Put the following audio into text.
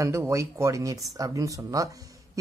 And Y coordinates அப்படின்னு சொன்னால்.